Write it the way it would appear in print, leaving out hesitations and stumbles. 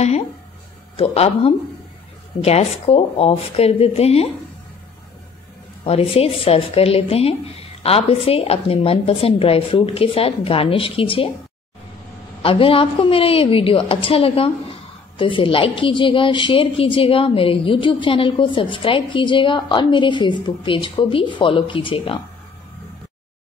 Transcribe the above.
है। तो अब हम गैस को ऑफ कर देते हैं और इसे सर्व कर लेते हैं। आप इसे अपने मनपसंद ड्राई फ्रूट के साथ गार्निश कीजिए। अगर आपको मेरा ये वीडियो अच्छा लगा तो इसे लाइक कीजिएगा, शेयर कीजिएगा, मेरे YouTube channel को सब्सक्राइब कीजिएगा और मेरे Facebook page को भी फॉलो कीजिएगा।